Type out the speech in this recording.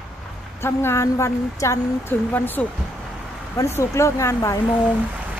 ทำงานวันจันทร์ถึงวันศุกร์ วันศุกร์เลิกงานบ่ายโมง